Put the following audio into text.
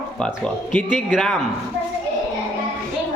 पाचवा. किती ग्राम?